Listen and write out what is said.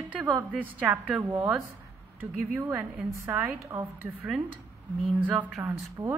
Objective of this chapter was to give you an insight of different means of transport.